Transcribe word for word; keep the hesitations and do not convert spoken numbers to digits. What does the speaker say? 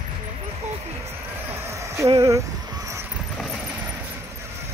Das ist Profis. Äh.